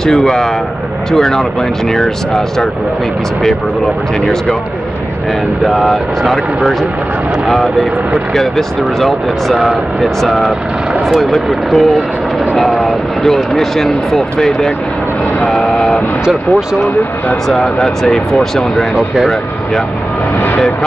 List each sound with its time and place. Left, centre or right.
0.0 s speech: centre
5.7 s speech: centre
16.3 s speech: centre
17.5 s speech: centre
20.3 s vehicle: left